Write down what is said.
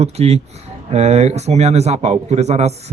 Krótki słomiany zapał, który zaraz